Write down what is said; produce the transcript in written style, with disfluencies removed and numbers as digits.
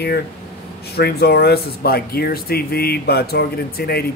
Here. Streamsrus is by Gears TV by targeting 1080p.